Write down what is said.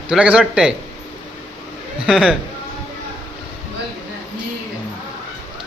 तुला कसं वाटतंय?